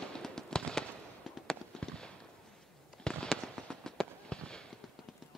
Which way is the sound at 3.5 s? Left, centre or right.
Centre.